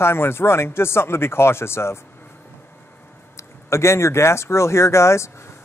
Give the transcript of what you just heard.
Time when it's running, just something to be cautious of. Again, your gas grill here, guys.